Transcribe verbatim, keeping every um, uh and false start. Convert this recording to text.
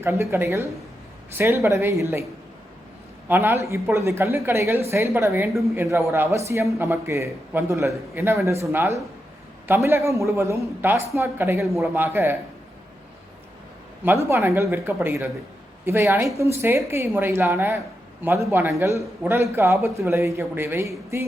கள்ளுக்கடைகள் செயல்படவே இல்லை. ஆனால் இப்பொழுது கள்ளுக்கடைகள் செயல்பட வேண்டும் என்ற ஒரு அவசியம் நமக்கு வந்துள்ளது. என்னவென்று சொன்னால், தமிழகம் முழுவதும் டாஸ்மாக் கடைகள் மூலமாக மதுபானங்கள் விற்கப்படுகிறது. இவை அனைத்தும் செயற்கை முறையிலான மதுபானங்கள், உடலுக்கு ஆபத்து விளைவிக்கக்கூடியவை, தீ.